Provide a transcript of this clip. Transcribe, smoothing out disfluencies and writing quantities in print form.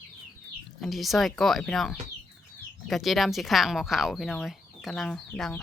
อันที่ซอยก้อยพี่น้อง กับเจ๊ดำสิข้างหม้อข้าวพี่น้องเอ้ย กำลังดัง